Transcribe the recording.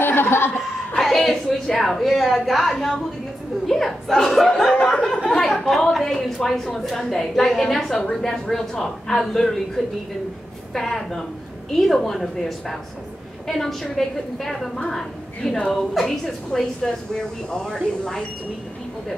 I can't switch out. Yeah, God know who to give to who. Yeah. So like all day and twice on Sunday. Like, and that's real talk. I literally couldn't even fathom either one of their spouses. And I'm sure they couldn't fathom mine. You know, Jesus placed us where we are in life to meet the people that